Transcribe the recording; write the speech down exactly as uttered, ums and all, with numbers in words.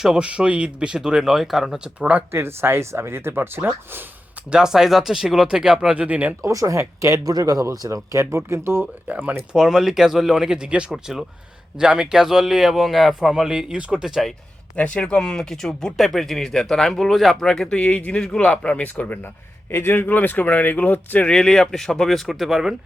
অবশ্যই ঈদ বেশি দূরে নয়, কারণ হচ্ছে প্রোডাক্টের সাইজ আমি দিতে পারছি না। যা সাইজ আছে সেগুলো থেকে আপনারা যদি নেন। অবশ্য হ্যাঁ, ক্যাটবুটের কথা বলছিলাম। ক্যাটবুট কিন্তু মানে ফর্মালি ক্যাজুয়ালি অনেকে জিজ্ঞেস করছিল যে আমি ক্যাজুয়ালি এবং ফর্মালি ইউজ করতে চাই, সেরকম কিছু বুট টাইপের জিনিস দেন। তাহলে আমি বলবো যে আপনারা কিন্তু এই জিনিসগুলো আপনারা মিস করবেন না, এই জিনিসগুলো মিস করবেন না, কারণ এগুলো হচ্ছে রিয়েলি আপনি সবভাবে ইউজ করতে পারবেন।